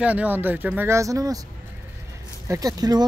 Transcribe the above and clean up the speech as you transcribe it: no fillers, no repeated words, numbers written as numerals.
Yonida ekan magazinimiz. Aka, telefon.